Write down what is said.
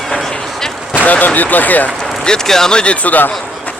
Де там дітлахи? Дітки, а ну йдіть сюди.